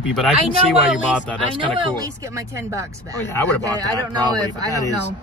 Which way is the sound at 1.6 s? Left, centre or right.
Centre.